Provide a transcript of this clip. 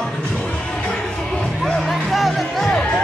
Let's go, let's go.